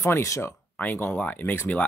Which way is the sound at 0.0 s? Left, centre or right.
Left.